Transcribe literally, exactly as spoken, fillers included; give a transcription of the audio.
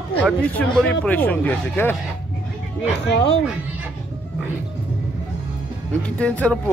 Adi chimbari pressure di ase ke? Ni khao. Nki ten.